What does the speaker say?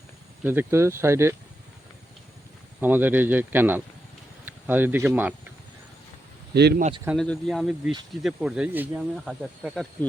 দেখতে সাইডে আমাদের এই যে ক্যানাল, আর এদিকে মাঠ। এর মাঝখানে যদি আমি বৃষ্টিতে পড়ে যাই, এই যে আমি 1000 টাকার।